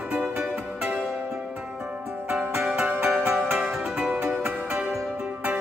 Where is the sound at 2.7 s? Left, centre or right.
Right.